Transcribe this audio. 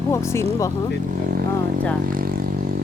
พวกศิลป์บ่ฮะ อ๋อจ้ะ